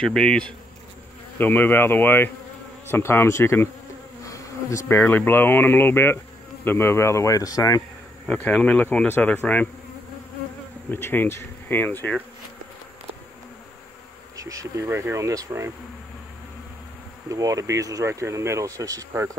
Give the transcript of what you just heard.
Your bees, they'll move out of the way. Sometimes you can just barely blow on them a little bit. They'll move out of the way the same. Okay, let me look on this other frame. Let me change hands here. She should be right here on this frame. The water bees was right there in the middle, so she's probably